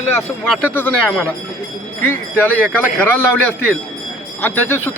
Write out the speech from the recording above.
असं वाटतच नाही आम्हाला की त्याला एकाला करायला लावले असतील आणि त्याचे.